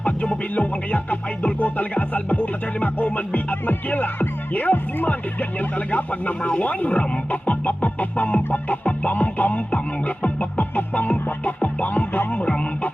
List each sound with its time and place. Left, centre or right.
0.0 s music: left
5.9 s speech: left
10.6 s music: left